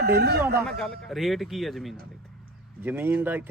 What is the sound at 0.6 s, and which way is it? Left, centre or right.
A man's voice, centre.